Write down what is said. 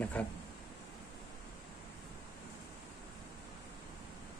นะครับ